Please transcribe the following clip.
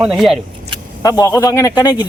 નહીં આવ્યું. પણ બોકડો તો અંગે કને કીધું.